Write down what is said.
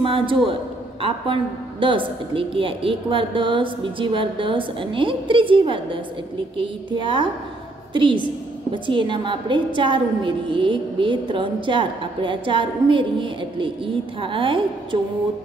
માં જો આ પણ 10, એટલે કે આ એક વાર 10, બીજી વાર 10 અને ત્રીજી વાર 10, એટલે કે એ થયા 30. પછી એનામાં આપણે 4 ઉમેરીએ, 1, 2, 3, 4. આપણે આ 4 ઉમેરીએ એટલે એ થાય.